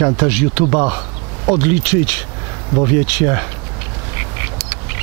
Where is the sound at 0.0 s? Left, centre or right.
Centre.